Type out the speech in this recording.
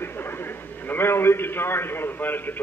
And the man on lead guitar, he's one of the finest guitarists.